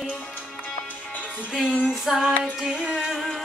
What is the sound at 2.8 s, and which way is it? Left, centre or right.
Music, centre.